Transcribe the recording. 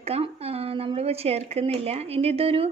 നമ്മളിപ്പോൾ ചേർക്കുന്നില്ല. ഇനി ഇതൊരു